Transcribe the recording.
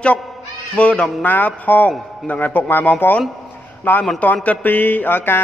ចុកធ្វើដំណើរផងហ្នឹងហើយពុកម៉ែបងប្អូនដោយមិនទាន់គិតពីការ។